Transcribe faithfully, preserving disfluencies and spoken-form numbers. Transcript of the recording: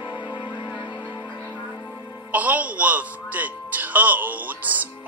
All of the toads.